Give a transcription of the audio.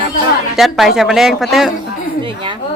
จัดไปจะมาแรงพะเตอร์ เลขหยัง